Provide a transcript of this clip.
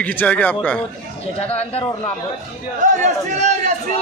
खींचा है क्या आपका? खींचा था अंदर और नाम।